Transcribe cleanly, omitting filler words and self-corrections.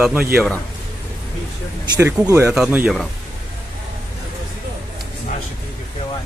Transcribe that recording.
1 евро. 4 куглы это 1 евро.